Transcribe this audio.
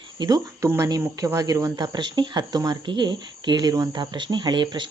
ಇದು ತುಂಬಾ ಮುಖ್ಯವಾಗಿರುವಂಥ ಪ್ರಶ್ನೆ, 10 ಮಾರ್ಕಿಗೆ ಕೇಳಿರುವಂತಹ ಪ್ರಶ್ನೆ, ಹಳೆಯ ಪ್ರಶ್ನೆ.